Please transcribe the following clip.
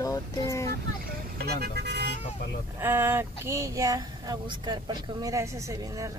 Aquí ya a buscar parqueo. Mira, ese se viene.